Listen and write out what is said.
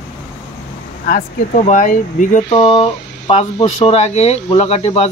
আজকে তো ভাই বিগত 5 বছর আগে গোলাকাটি।